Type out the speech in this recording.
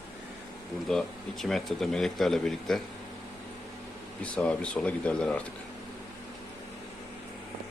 Burada 2 metrede meleklerle birlikte bir sağa bir sola giderler artık.